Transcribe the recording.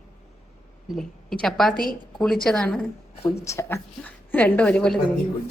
ഇല്ലേ? ഈ ചപ്പാത്തി കുളിച്ചതാണ്, കുളിച്ച രണ്ടും ഒരുപോലെ തോന്നുന്നു.